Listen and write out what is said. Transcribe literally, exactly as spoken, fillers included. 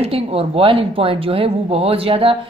Melting और boiling point जो है वो बहुत ज़्यादा।